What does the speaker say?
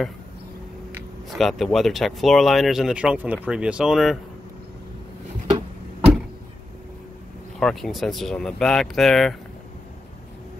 It's got the WeatherTech floor liners in the trunk from the previous owner. Parking sensors on the back there.